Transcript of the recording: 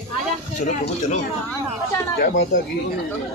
चलो प्रभु चलो, जय माता की।